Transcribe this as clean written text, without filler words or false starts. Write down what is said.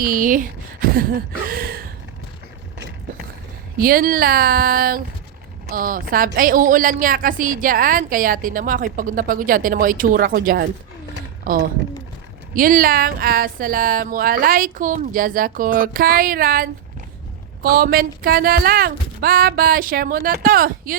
Yun lang. Oh, sabi, ay uulan nga kasi diyan, kaya tinan mo ako'y pagod na pagod diyan. Tinan mo itsura ko diyan. Oh. Yun lang. Assalamualaikum. Jazakur khairan. Comment ka na lang. Bye-bye. Share mo na to. Yun.